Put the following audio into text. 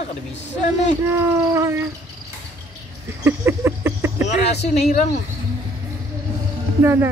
Kada bisa nih. Mengarasi nih hirang. Nah, nah.